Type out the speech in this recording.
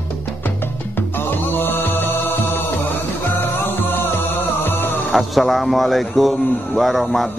Assalamualaikum warahmatullahi.